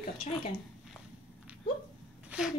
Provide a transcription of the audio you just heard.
Go try again. Whoop.